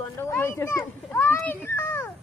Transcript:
গন্ডগোল হয়ে যাবে।